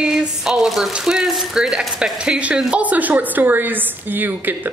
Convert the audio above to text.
Oliver Twist, Great Expectations, also short stories, you get the